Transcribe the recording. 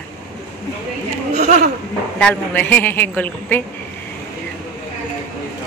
डाल मुंह में गोलगप्पे।